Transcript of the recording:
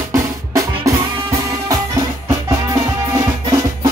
(no speech)